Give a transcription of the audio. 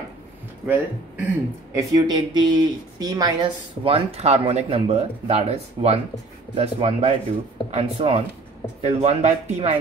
Well, if you take the p minus 1th harmonic number, that is 1 plus 1 by 2 and so on till 1 by p minus